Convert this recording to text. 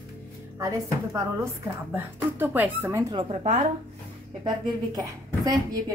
Adesso preparo lo scrub. Tutto questo mentre lo preparo è per dirvi che se vi è piaciuto